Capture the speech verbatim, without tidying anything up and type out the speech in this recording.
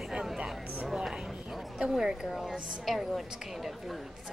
And that's what I need. Don't worry, girls. Everyone's kind of rude.